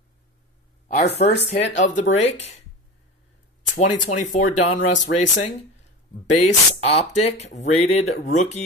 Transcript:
Our first hit of the break, 2024 Donruss Racing, base optic, rated rookie